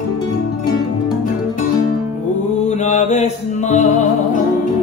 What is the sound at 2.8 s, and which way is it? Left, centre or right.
Mantra, left.